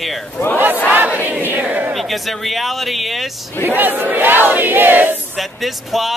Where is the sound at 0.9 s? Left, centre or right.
Right.